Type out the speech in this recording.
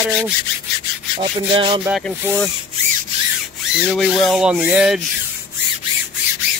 Up and down, back and forth, really well on the edge.